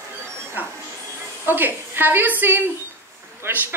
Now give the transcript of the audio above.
Okay, have you seen Pushpa?